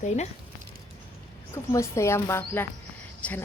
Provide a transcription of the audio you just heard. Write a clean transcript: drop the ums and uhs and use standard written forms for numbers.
आहे ना, खूप मस्त आहे आंबा आपला छान.